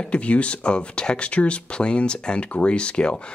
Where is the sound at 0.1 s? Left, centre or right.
Left.